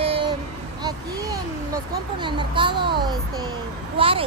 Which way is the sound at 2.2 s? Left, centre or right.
Centre.